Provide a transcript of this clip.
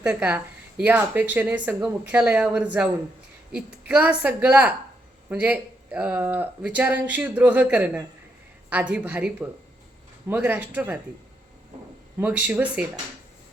का या अपेक्षेने संघ मुख्यालयावर जाऊन इतका सगळा म्हणजे विचारांशी द्रोह करणं, आधी भारिप, मग राष्ट्रवादी, मग शिवसेना.